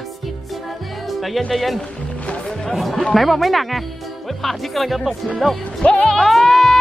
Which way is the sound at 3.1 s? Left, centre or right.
Centre.